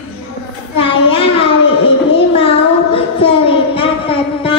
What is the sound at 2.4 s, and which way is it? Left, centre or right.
Child singing, centre.